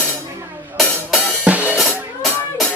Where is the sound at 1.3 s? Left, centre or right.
Centre.